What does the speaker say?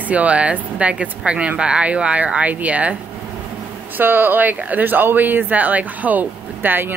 PCOS that gets pregnant by IUI or IVF. So, like, there's always that, like, hope that, you